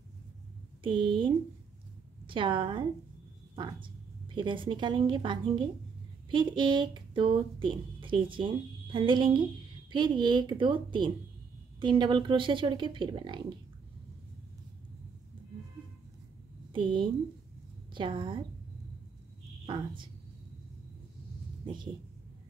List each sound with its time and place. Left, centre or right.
0.8 s a woman's voice: centre
16.7 s a woman's voice: centre
19.6 s speech: centre
21.7 s a woman's voice: centre